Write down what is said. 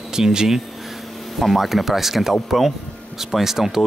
Quindim, uma máquina para esquentar o pão. Os pães estão todos.